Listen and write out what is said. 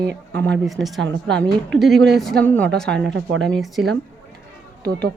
আমার বিজনেস সামলানোর পর আমি একটু দেরি করে এসেছিলাম, 9টা 9:30টার পরে আমি এসেছিলাম। তো।